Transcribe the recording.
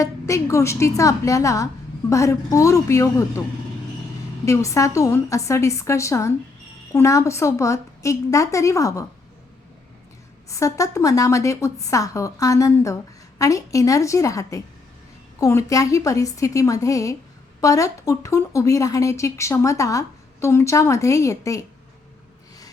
प्रत्येक गोष्टीचा आपल्याला भरपूर उपयोग होतो. दिवसातून असं डिस्कशन कुणासोबत एकदा तरी व्हावं. सतत मनामध्ये उत्साह, आनंद आणि एनर्जी राहते. कोणत्याही परिस्थितीमध्ये परत उठून उभी राहण्याची क्षमता तुमच्यामध्ये येते.